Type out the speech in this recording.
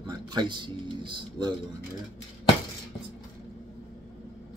My Pisces logo on there.